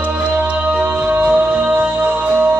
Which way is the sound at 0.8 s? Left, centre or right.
Right.